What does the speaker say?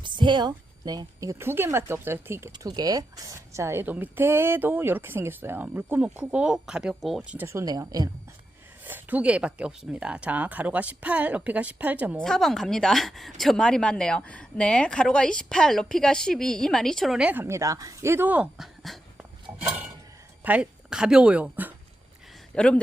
비슷해요. 네, 이거 두 개밖에 없어요. 두 개. 자, 얘도 밑에도 이렇게 생겼어요. 물구멍 크고 가볍고 진짜 좋네요. 얘는 두 개밖에 없습니다. 자, 가로가 18, 높이가 18.5. 4번 갑니다. 저 말이 맞네요. 네, 가로가 28, 높이가 12, 22,000원에 갑니다. 얘도 가벼워요. 여러분들.